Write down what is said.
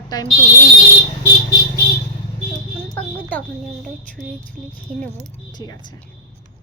Time তো হয়নি। যখন পাকবে তখনই আমরা ছুরি ছুরি খেয়ে নেবো। ঠিক আছে।